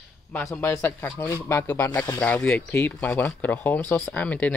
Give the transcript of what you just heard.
បាទសំបីសាច់ខាងក្នុងនេះបាទគឺបានដាក់កម្រាល VIP ពុកម៉ែបងប្អូនក្រហមសុទ្ធស្អាតមែនទែន។